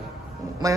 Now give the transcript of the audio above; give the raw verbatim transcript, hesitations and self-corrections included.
May.